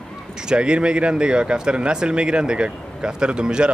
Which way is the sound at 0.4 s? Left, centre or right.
Centre.